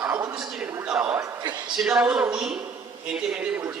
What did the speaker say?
আমাদের দেশে যে রুলটা হয় সেটা হলো উনি হেঁটে হেঁটে মসজিদ।